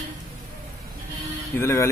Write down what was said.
இதில் வேல்யூ.